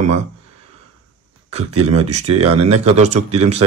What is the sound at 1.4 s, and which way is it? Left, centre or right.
Speech, centre.